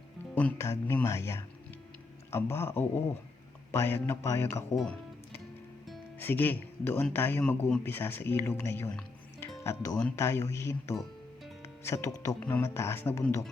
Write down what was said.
Untag ni Maya. Aba, oo. Payag na payag ako. Sige, doon tayo mag-uumpisa sa ilog na yun. At doon tayo hihinto sa tuktok ng mataas na bundok.